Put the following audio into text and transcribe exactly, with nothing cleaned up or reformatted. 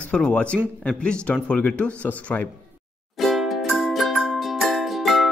For watching and please don't forget to subscribe.